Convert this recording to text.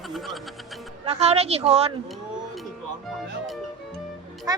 แล้วเข้าได้กี่คน โอ้ตึกหลอนหมดแล้ว